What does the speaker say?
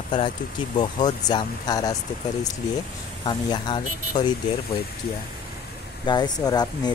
पड़ा क्योंकि बहुत जाम था रास्ते पर, इसलिए हम यहाँ थोड़ी देर वेट किया। गाइस और आप।